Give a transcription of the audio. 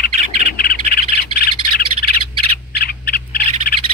(no speech)